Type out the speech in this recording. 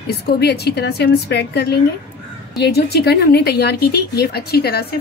इसको भी अच्छी तरह से हम स्प्रेड कर लेंगे। ये जो चिकन हमने तैयार की थी ये अच्छी तरह से।